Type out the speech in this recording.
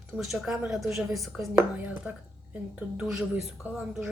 Тому що камера дуже високо знімає, а так він тут дуже високо, вам дуже.